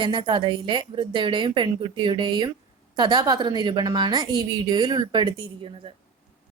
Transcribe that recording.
എന്ന കഥയിലെ വൃദ്ധയുടെയും പെൺകുട്ടിയുടെയും കഥാപാത്ര നിരൂപണമാണ് ഈ വീഡിയോയിൽ ഉൾപ്പെടുത്തിയിരിക്കുന്നത്.